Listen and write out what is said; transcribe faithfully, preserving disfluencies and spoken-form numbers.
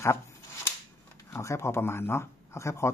ครับ เอาแค่พอประมาณเนาะเอาแค่พอ